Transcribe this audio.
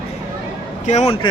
কেমন?